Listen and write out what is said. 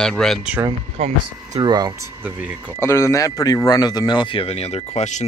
That red trim comes throughout the vehicle. Other than that, pretty run-of-the-mill. If you have any other questions,